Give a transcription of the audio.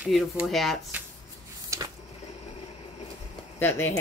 Beautiful hats that they